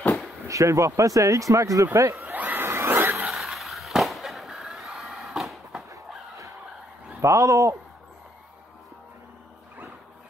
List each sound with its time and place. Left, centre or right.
0.5 s speech: right
2.2 s a sound: right
3.3 s fireworks: centre
7.2 s speech: right